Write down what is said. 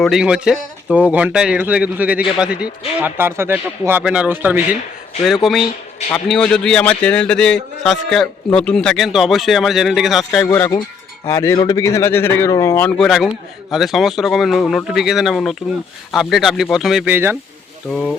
Loading হচ্ছে। তো ঘন্টায় 150 থেকে 200 কেজি ক্যাপাসিটি, আর তার সাথে একটা পোহা পেনা রোস্টার মেশিন। তো এরকমই আপনিও যদি আমার চ্যানেলটাতে সাবস্ক্রাইব নতুন থাকেন, তো অবশ্যই আমার চ্যানেলটাকে সাবস্ক্রাইব করে রাখুন, আর যে নোটিফিকেশান আছে সেটাকে অন করে রাখুন, তাতে সমস্ত রকমের নোটিফিকেশান এবং নতুন আপডেট আপনি প্রথমেই পেয়ে যান। তো।